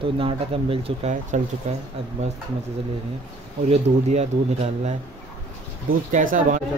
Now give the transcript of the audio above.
तो आटा तो मिल चुका है, चल चुका है, अब मस्त मज़े से ले रही है। और ये दूध, या दूध निकालना है। दूध कैसा बाहर।